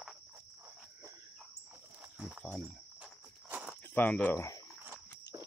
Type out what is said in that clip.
We found a.